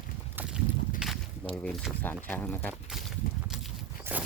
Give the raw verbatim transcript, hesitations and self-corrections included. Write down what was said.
บริเวณสุสานช้างนะครับ